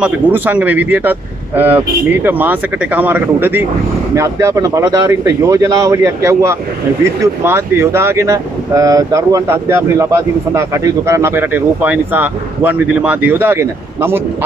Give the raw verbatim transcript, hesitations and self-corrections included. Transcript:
අපි ගුරු සංගමයේ විදියටත් මීට මාසයකට එකහමාරකට උඩදී මේ අධ්‍යාපන බලධාරීන්ට යෝජනාවලියක් යවුවා මේ විද්‍යුත් මාධ්‍ය යොදාගෙන දරුවන්ට අධ්‍යාපනය ලබා දීම සඳහා කටයුතු කරන්න අපේ රටේ රූපවාහිනී සහ ගුවන් විදුලි මාධ්‍ය යොදාගෙන. නමුත්.